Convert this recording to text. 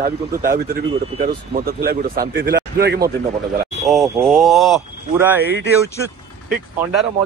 ଯାହା ବି କୁହନ୍ତୁ, ତା ଭିତରେ ବି ଗୋଟେ ପ୍ରକାର ସୁମତା ଥିଲା, ଗୋଟେ ଶାନ୍ତି ଥିଲା, ଯୋଉଟାକି ମୋ ଦିନ ବନେଇଦେଲା। ଓହୋ, ପୁରା ଏଇଠି ହଉଛି ଠିକ ଥଣ୍ଡାର।